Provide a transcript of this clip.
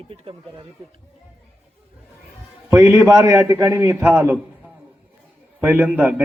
पहिली बार या ठिकाणी मी इथं आलो पहिल्यांदा.